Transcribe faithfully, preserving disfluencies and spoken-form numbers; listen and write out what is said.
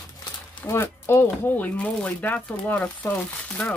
What? Oh, holy moly, that's a lot of faux snow.